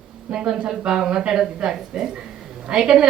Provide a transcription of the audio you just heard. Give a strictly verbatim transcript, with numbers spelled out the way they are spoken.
ನಂಗೊಂದು ಸ್ವಲ್ಪ ಮಾತಾಡೋದು ಇದಾಗುತ್ತೆ, ಯಾಕಂದ್ರೆ.